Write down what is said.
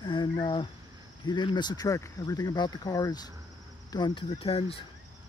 And he didn't miss a trick. Everything about the car is done to the tens.